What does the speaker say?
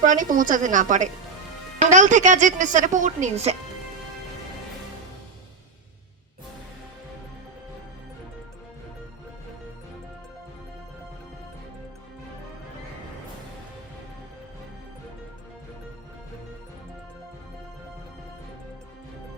প্রাণী পৌঁছাতে না পারে। অন্ডাল থেকে অজিত মিশ্র রিপোর্ট, নিউজে।